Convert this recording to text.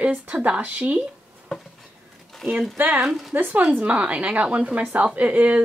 Is Tadashi. And then this one's mine. I got one for myself. It is